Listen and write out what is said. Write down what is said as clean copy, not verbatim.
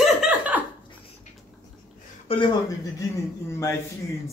Only from the beginning, in my feelings.